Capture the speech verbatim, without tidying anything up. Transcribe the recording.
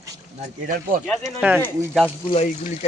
না, এটার পর হ্যাঁ। ওই গাছগুলো এইগুলি।